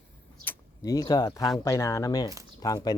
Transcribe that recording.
นี่ก็ทางไปนานะแม่ ทางไป